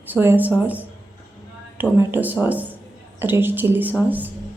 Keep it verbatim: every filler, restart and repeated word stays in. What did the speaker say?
Soya sauce, tomato sauce, red chilli sauce.